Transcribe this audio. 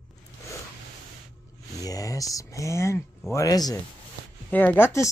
Yes, man? What is it? Hey, I got this.